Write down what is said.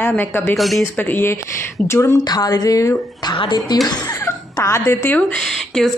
मैं कभी कभी इस पर ये जुर्म ठा देती हूँ कि।